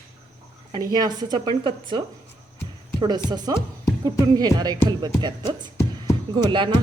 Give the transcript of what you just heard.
आणि हे असंच आपण कच्चं थोडंसं असं कुटून घेणार आहे खलबत्त्यातच. घोलाना.